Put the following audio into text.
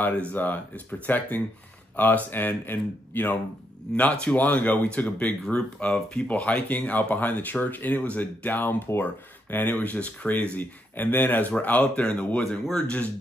is protecting us. And you know, not too long ago, we took a big group of people hiking out behind the church, and it was a downpour, and it was just crazy. And then as we're out there in the woods, and we're just